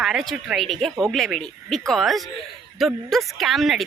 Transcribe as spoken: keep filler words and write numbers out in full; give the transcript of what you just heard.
Parachute ರೈಡಿಗೆ ಹೋಗಲೇಬೇಡಿ, because ದೊಡ್ಡ scam ನಡೀತಾ.